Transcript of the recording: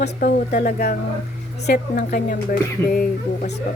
Bukas pa ho talagang set ng kanyang birthday. Bukas pa.